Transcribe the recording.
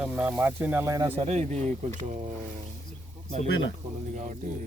మార్చి నెల అయినా సరే ఇది కొంచెం నల్లి తట్టుకుంది కాబట్టి.